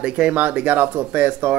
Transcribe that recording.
They came out, they got off to a fast start.